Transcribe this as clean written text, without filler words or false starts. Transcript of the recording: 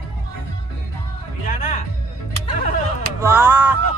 वाह।